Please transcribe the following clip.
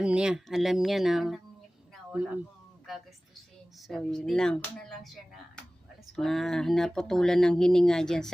Alam niya na. Alam niya na wala akong gagastusin. Tapos So, yun lang. dito ko na lang siya na ano, alas 4:30 Na naputulan ng hininga dyan.